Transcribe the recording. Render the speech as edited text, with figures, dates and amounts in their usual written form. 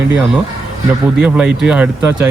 വേണ്ടിയാണ്. പിന്നെ പുതിയ ഫ്ലൈറ്റ് അടുത്ത.